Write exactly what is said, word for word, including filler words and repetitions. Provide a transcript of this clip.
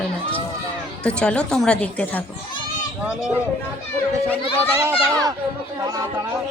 লাগছে। তো চলো তোমরা দেখতে থাকো। চলো।